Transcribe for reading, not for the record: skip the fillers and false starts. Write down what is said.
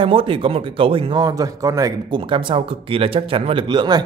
21 thì có một cái cấu hình ngon rồi. Con này cụm cam sau cực kỳ là chắc chắn và lực lưỡng này.